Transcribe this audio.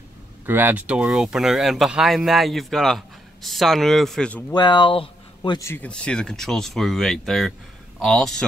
Garage door opener, and behind that you've got a sunroof as well, which you can see the controls for right there also.